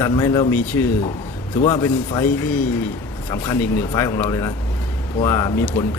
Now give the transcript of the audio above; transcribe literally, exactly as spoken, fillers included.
ดันไหมแล้วมีชื่อ ถือว่าเป็นไฟท์ที่สำคัญอีกหนึ่งไฟท์ของเราเลยนะ เพราะว่ามีผล